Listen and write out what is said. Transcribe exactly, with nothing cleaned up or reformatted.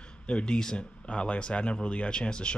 They're decent. Uh, like I said, I never really got a chance to show.